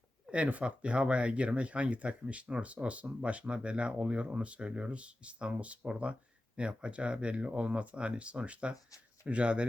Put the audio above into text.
En ufak bir havaya girmek hangi takım için olursa olsun başına bela oluyor, onu söylüyoruz. İstanbulspor'da ne yapacağı belli olmaz. Hani sonuçta mücadele.